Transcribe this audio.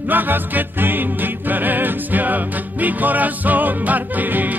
No hagas que tu indiferencia mi corazón martirice.